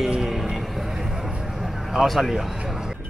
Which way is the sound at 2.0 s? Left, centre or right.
Centre.